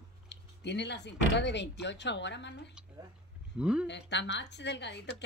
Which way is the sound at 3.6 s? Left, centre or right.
Centre.